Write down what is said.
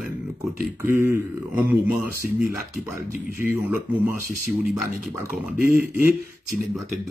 Kote ke yon moman se milat ki pral dirije, yon lòt moman se siwo-libanè ki pral kòmande, e ti nèg nwa tèt.